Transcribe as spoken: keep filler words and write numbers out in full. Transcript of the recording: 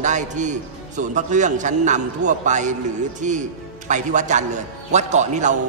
ได้ที่ศูนย์พระเครื่องชั้นนำทั่วไปหรือที่ไปที่วัดจันทร์เลย วัดเกาะนี่เรา